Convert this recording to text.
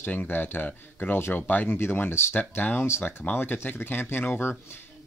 That good old Joe Biden be the one to step down so that Kamala could take the campaign over.